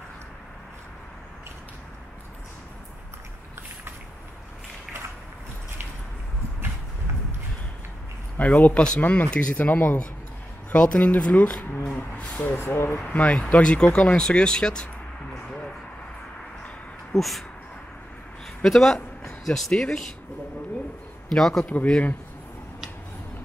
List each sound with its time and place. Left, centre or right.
8.4 s speech: left
12.2 s a sound: left
12.4 s speech: left
13.0 s speech: left
17.1 s a man's voice: centre
18.6 s a man's voice: centre
21.3 s speech: centre